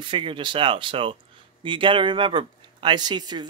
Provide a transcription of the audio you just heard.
Figure this out. So you got to remember, I see through.